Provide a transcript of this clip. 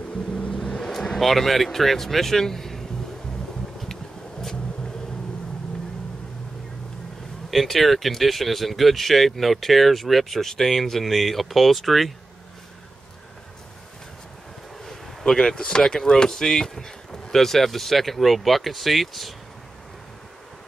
Automatic transmission. Interior condition is in good shape. No tears, rips, or stains in the upholstery. Looking at the second row seat, does have the second row bucket seats.